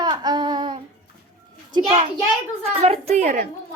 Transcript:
Типа, Я йду за квартири.